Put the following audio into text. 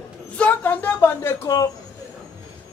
Nzoka nde bandeko.